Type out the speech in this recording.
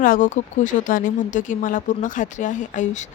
राघव खूप खुश होतो आणि म्हणतो की मला पूर्ण खात्री आहे आयुष.